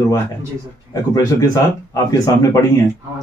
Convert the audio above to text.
तजुर्बा है। जी sir. Acupressure के साथ आपके सामने पड़ी हैं। हाँ।